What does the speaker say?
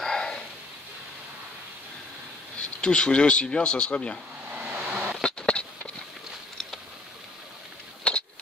Si tous faisaient aussi bien, ça serait bien.